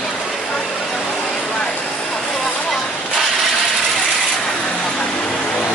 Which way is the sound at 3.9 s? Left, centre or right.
Centre.